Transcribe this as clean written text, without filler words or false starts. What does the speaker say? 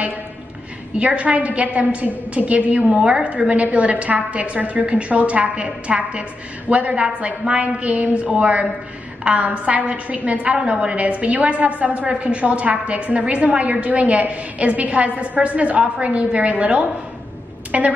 Like, you're trying to get them to give you more through manipulative tactics or through control tactics, whether that's like mind games or silent treatments. I don't know what it is, but you guys have some sort of control tactics. And the reason why you're doing it is because this person is offering you very little. And the